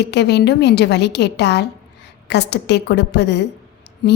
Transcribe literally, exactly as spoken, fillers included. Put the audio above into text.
தீர்க்க வேண்டும் என்று வழி கேட்டால் கஷ்டத்தை கொடுப்பது.